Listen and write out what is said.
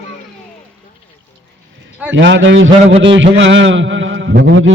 યા દેવી સર્વભૂતેષુ Bhagwati.